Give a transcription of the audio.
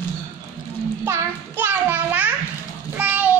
Jangan.